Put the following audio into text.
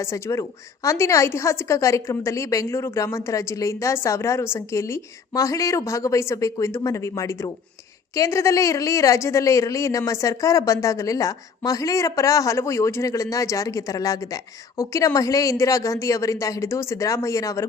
ಸಚಿವರು ಅಂದಿನ ಐತಿಹಾಸಿಕ ಕಾರ್ಯಕ್ರಮದಲ್ಲಿ ಬೆಂಗಳೂರು ಗ್ರಾಮಾಂತರ ಜಿಲ್ಲೆಯಿಂದ ಸಾವಿರಾರು ಸಂಖ್ಯೆಯಲ್ಲಿ ಮಹಿಳೆಯರು ಭಾಗವಹಿಸಬೇಕು ಎಂದು ಮನವಿ ಮಾಡಿದರು. ಕೇಂದ್ರದಲ್ಲೇ ಇರಲಿ, ರಾಜ್ಯದಲ್ಲೇ ಇರಲಿ, ನಮ್ಮ ಸರ್ಕಾರ ಬಂದಾಗಲೆಲ್ಲ ಮಹಿಳೆಯರ ಪರ ಹಲವು ಯೋಜನೆಗಳನ್ನು ಜಾರಿಗೆ ತರಲಾಗಿದೆ. ಉಕ್ಕಿನ ಮಹಿಳೆ ಇಂದಿರಾ ಗಾಂಧಿ ಅವರಿಂದ ಹಿಡಿದು ಸಿದ್ದರಾಮಯ್ಯನವರೆಗೂ.